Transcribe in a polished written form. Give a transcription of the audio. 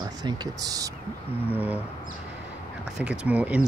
I think it's more in